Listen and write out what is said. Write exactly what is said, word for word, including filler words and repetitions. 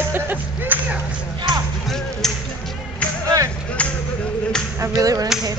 I really want to pay.